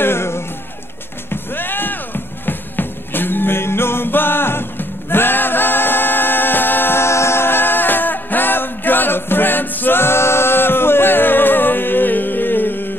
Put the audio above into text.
You may know by that I have got a friend somewhere.